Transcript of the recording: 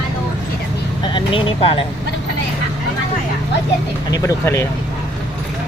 โลขีดอะพี่ อันนี้นี่ปลาอะไรครับ ปลาดุกทะเลค่ะประมาณ170 อันนี้ปลาดุกทะเลครับ